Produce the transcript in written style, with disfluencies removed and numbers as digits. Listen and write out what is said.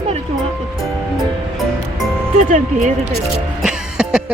마리 좋아하거든. 더 창피해.